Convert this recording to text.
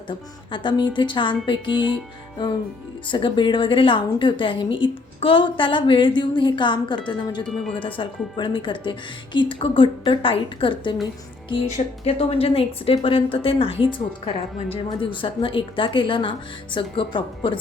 आता मी इथे छानपैकी सगळं बेड वगैरे लावून ठेवते आहे. मी इतकं त्याला वेळ देऊन हे काम करते ना, म्हणजे तुम्ही बघत असाल खूप वेळ मी करते, की इतकं घट्ट टाईट करते मी की शक्यतो म्हणजे नेक्स्ट डेपर्यंत ते नाहीच होत खराब. म्हणजे मग दिवसातनं एकदा केलं ना सगळं प्रॉपर.